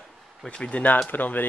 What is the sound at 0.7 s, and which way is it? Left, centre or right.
Speech, left.